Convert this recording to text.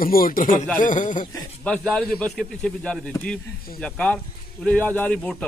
Motor. बस जा रही थी, बस जा रही थी, बस के पीछे भी जा रही थी जीप या कार, बोले या जा रही मोटर।